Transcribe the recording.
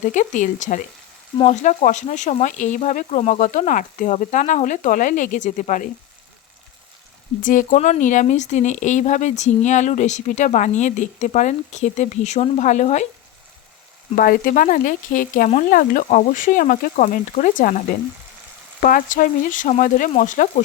থেকে তেল ছাড়ে। মশলা কষানোর সময় এইভাবে ক্রমাগত নাড়তে হবে, তা না হলে তলায় লেগে যেতে পারে। যে কোনো নিরামিষ দিনে এইভাবে ঝিঙে আলু রেসিপিটা বানিয়ে দেখতে পারেন, খেতে ভীষণ ভালো হয়। বাড়িতে বানালে খেয়ে কেমন লাগলো অবশ্যই আমাকে কমেন্ট করে জানাবেন। 5-6 মিনিট সময় ধরে মশলা।